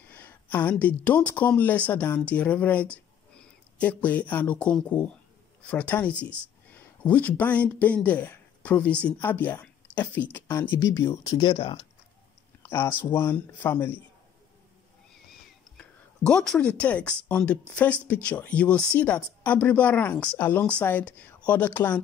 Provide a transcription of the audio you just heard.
And they don't come lesser than the Reverend Ekpe and Okonkwo fraternities, which bind Bende province in Abia, Efik and Ibibio together as one family. Go through the text on the first picture, you will see that Abriba ranks alongside other clans.